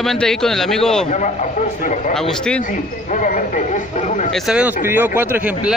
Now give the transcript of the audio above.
Nuevamente ahí con el amigo Agustín. Esta vez nos pidió 4 ejemplares.